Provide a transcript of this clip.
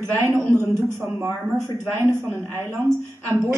Verdwijnen onder een doek van marmer, verdwijnen van een eiland, aan boord.